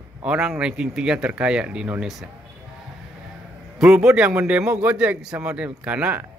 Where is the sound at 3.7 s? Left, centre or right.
Centre.